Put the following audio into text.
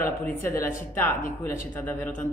La pulizia della città, di cui la città ha davvero tanto.